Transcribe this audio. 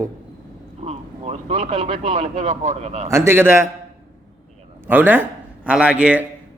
వస్తువుని కనిపెట్టిన మనిషే గొప్పవాడు కదా. అంతే కదా, అవునా? అలాగే.